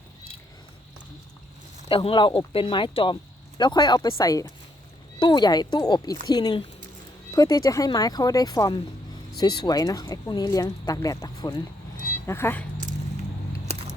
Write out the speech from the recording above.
แต่ของเราอบเป็นไม้จอม แล้วค่อยเอาไปใส่ ตู้ใหญ่ตู้อบอีกทีนึง เพื่อที่จะให้ไม้เขาได้ฟอร์ม สวยๆนะไอ้พวกนี้เลี้ยงตากแดดตากฝน นะคะ